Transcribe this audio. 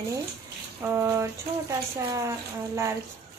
और छोटा सा लाल।